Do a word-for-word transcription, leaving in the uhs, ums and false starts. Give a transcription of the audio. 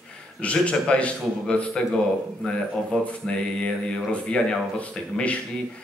Życzę Państwu wobec tego owocnej, rozwijania owocnych myśli.